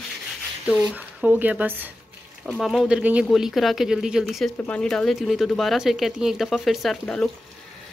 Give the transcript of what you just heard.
तो हो गया बस। और मामा उधर गई हैं गोली करा के, जल्दी जल्दी से इस पर पानी डाल देती हूँ, नहीं तो दोबारा से कहती हैं एक दफ़ा फिर सर्फ डालो।